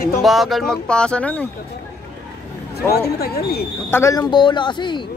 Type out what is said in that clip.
Ang bagal magpasa nun eh. Si Wadi matagal eh. Ang tagal ng bola kasi.